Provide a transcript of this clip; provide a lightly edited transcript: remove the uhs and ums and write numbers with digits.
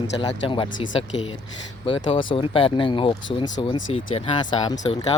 จรักษ์จังหวัดศรีสะเกษเบอร์โทร 0816004753 09